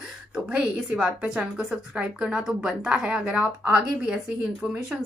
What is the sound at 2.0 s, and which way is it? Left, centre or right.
A woman's voice, centre.